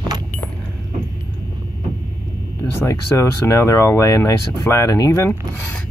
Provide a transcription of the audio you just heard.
Just like so. So now they're all laying nice and flat and even.